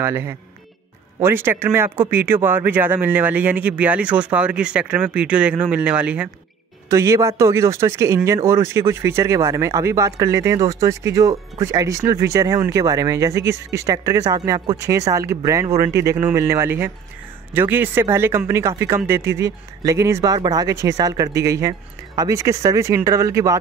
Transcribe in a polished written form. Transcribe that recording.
वाले हैं। और इस ट्रैक्टर में आपको PTO power भी ज़्यादा मिलने वाली है, यानी कि 42 हॉर्स पावर की इस ट्रैक्टर में PTO देखने को मिलने वाली है। तो ये बात तो होगी दोस्तों इसके इंजन और उसके कुछ फीचर के बारे में। अभी बात कर लेते हैं दोस्तों इसकी जो कुछ एडिशनल फीचर हैं उनके बारे में। जैसे कि इस ट्रैक्टर के साथ में आपको 6 साल की ब्रांड वारंटी देखने को मिलने वाली है, जो कि इससे पहले कंपनी काफ़ी कम देती थी, लेकिन इस बार बढ़ा के 6 साल कर दी गई है। अभी इसके सर्विस इंटरवल की बात